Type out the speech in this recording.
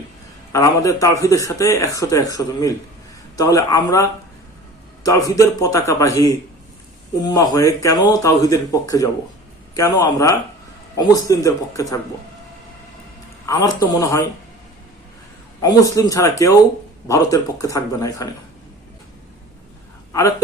আর আমাদের তাওহীদের সাথে 100-তে 100 মিল। তাহলে আমরা তাওহীদের পতাকাবাহী উম্মাহ হয়ে কেন তাওহীদের পক্ষে যাব? কেন আমরা অমুসলিমদের পক্ষে থাকব? আমার তো মনে হয় অমুসলিম ছাড়া কেউ ভারতের পক্ষে থাকবে না এখানে। আরেকটা।